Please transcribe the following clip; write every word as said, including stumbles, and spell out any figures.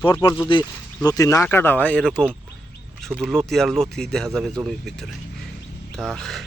পরপর যদি লতি না কাটা হয়, এরকম শুধু লতি আর লতি দেখা যাবে জমির ভিতরে। তা।